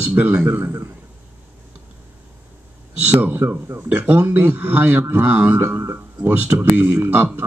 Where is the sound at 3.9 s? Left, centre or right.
Right.